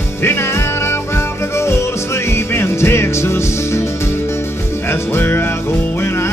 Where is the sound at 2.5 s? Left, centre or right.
Left.